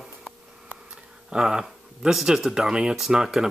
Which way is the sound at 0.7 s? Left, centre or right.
Right.